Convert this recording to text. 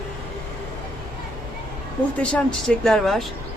Muhteşem çiçekler var.